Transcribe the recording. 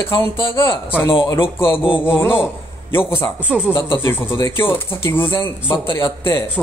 カウンターがそのロックア55の陽子さんだったということで、今日さっき偶然ばったり会って。